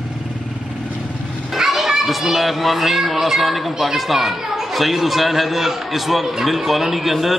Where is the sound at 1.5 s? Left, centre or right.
Centre.